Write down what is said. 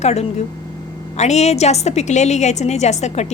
काढून घेऊ. आणि हे जास्त पिकलेली घ्यायचं नाही, जास्त.